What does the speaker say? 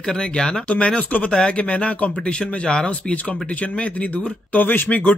करने गया ना, तो मैंने उसको बताया कि मैं ना कंपटीशन में जा रहा हूँ, स्पीच कंपटीशन में इतनी दूर, तो wish me good.